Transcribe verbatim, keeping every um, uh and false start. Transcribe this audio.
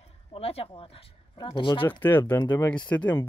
Olacak o kadar. Burası Olacak değil. Ben demek istediğim.